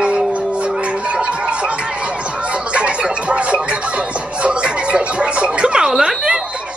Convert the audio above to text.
Come on, London.